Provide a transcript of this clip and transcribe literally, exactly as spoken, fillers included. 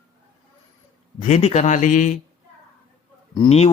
దేన్ని కనాలి? నీవు.